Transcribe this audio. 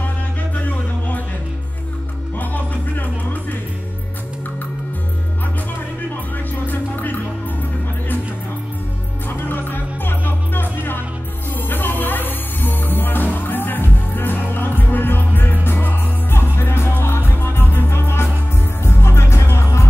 I get to you them out there. But also for them, what we say. And nobody be must make sure check my video and put it on the Instagram. I mean, I say, but up dirty and you know why? One me say, them I want to will your play. I say them I want them and I be someone. I make them want.